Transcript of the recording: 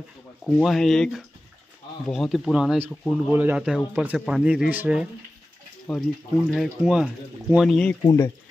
कुआं है एक बहुत ही पुराना, इसको कुंड बोला जाता है। ऊपर से पानी रिस रहे और ये कुंड है, कुआं, कुआं नहीं है, ये कुंड है।